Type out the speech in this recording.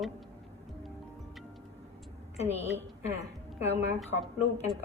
อันนี้ อ่ะ เรามา crop รูปกันก่อน